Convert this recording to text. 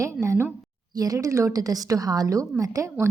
ನಾನು 2 ಲೋಟದಷ್ಟು ಹಾಲು ಮತ್ತು